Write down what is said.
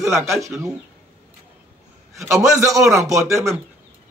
La CAN chez nous. À moins on remportait même.